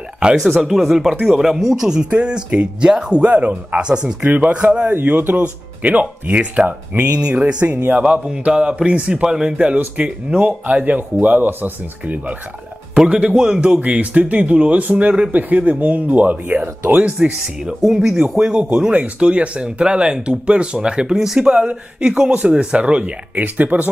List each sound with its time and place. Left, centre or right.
0.4 s speech: centre
4.2 s speech: right
4.9 s speech: right
7.6 s speech: right
8.0 s speech: centre
11.0 s speech: right
13.4 s speech: centre
13.8 s speech: right
17.8 s speech: centre; by 23.9 s right